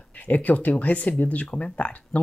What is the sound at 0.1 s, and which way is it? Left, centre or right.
Speech, left.